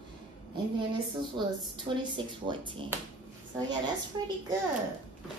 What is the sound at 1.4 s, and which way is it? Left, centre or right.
A woman's voice, centre.